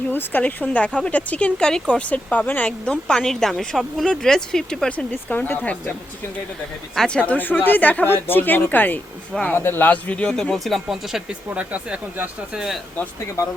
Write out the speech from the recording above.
Huge collection দেখাবো। এটা chicken curry corset পাবেন একদম পানির দামে। সবগুলো ড্রেস 50% ডিসকাউন্টে থাকবে। চিকেন কারিটা দেখাই দিচ্ছি। আচ্ছা, তো শুরুতেই দেখাবো চিকেন কারি। আমাদের লাস্ট ভিডিওতে বলছিলাম 50-60 পিস প্রোডাক্ট আছে, এখন জাস্ট আছে 10 থেকে 12।